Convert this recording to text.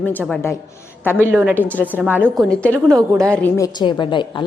నిర్మించబడ్డాయి. తమిళ్లో నటించిన సినిమాలు కొన్ని తెలుగులో కూడా రీమేక్ చేయబడ్డాయి.